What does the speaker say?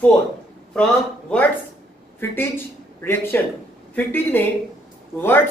4 from Wurtz Fittig reaction. Fittig ने Wurtz